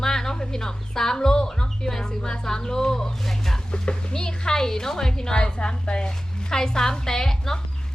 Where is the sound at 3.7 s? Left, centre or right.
Left.